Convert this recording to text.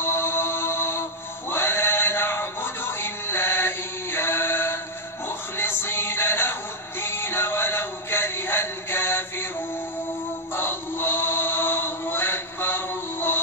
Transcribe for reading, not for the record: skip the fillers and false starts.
ولا نعبد إلا إياه مخلصين له الدين ولو كره الكافرون. الله أكبر.